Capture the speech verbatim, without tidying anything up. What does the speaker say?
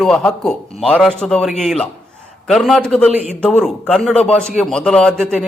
ಹಕ್ಕು ಮಹಾರಾಷ್ಟ್ರದವರಿಗೆ ಇಲ್ಲ. ಕರ್ನಾಟಕದಲ್ಲಿ ಇದ್ದವರು ಕನ್ನಡ ಭಾಷೆಗೆ ಮೊದಲ ಆದ್ಯತೆ.